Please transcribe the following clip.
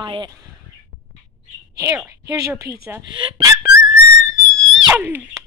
Buy it. Here's your pizza.